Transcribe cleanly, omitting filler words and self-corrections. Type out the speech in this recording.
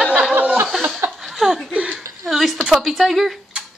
At least the puppy tiger.